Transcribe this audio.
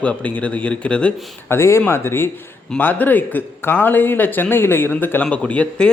அப்படிங்கிறது இருக்கிறது. அதே மாதிரி மதுரைக்கு காலையில் சென்னையில் இருந்து கிளம்பக்கூடிய